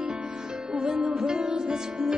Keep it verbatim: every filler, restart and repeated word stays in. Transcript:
When the world was full.